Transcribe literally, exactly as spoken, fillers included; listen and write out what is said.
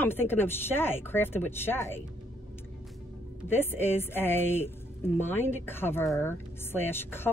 I'm thinking of Shay, Crafted with Shay. This is a mind cover slash cover.